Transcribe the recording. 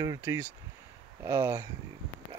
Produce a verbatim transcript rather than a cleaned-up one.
Opportunities. Uh,